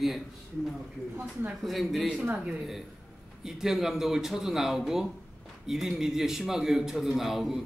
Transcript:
심화교육. 퍼스널 선생님들이 심화교육. 예, 이태영 감독을 쳐도 나오고 1인 미디어 심화교육 쳐도 나오고.